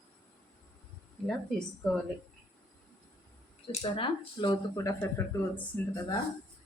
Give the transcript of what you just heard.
ఇలా తీసుకోవాలి. చూసారా, లోతు కూడా పర్ఫెక్ట్గా వచ్చింది కదా.